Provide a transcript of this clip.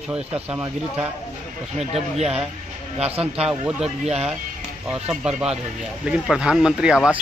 इसका सामग्री था उसमें दब गया है, राशन था वो दब गया है और सब बर्बाद हो गया है। लेकिन प्रधानमंत्री आवास।